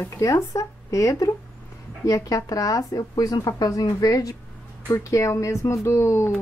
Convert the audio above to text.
Criança, Pedro. E aqui atrás eu pus um papelzinho verde, porque é o mesmo do